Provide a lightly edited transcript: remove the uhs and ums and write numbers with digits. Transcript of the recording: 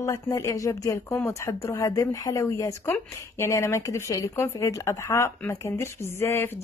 الله تنال الإعجاب ديالكم وتحضروها ضمن حلوياتكم. يعني أنا ما نكذبش عليكم، في عيد الأضحى ما كنديرش بزاف.